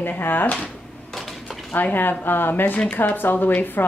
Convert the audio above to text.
I have measuring cups all the way from